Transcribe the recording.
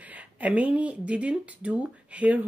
أماني didn't do her.